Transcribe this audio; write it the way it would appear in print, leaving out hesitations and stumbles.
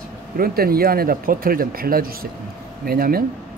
이런 때는 이 안에다 버터를 좀 발라주셔야 됩니다. 왜냐면